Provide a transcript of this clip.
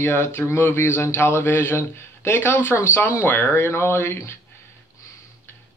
through movies and television. They come from somewhere, you know.